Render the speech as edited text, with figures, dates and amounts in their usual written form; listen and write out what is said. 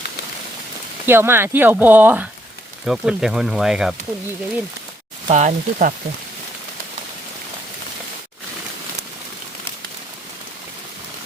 เที่ยวมาเที่ยวบอ ตกเป็นแต่หนหวยครับ คุณยีกวินปลานี่คือผักเลย